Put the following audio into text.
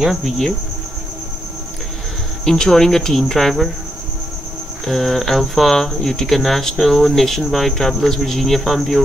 VA. Insuring a teen driver, Alpha, Utica National, Nationwide, Travelers, Virginia Farm Bureau.